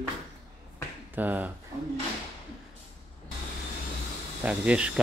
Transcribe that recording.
Так. Так, здесь шкаф.